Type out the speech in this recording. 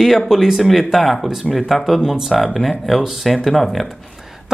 E a Polícia Militar? A Polícia Militar todo mundo sabe, né? É o 190.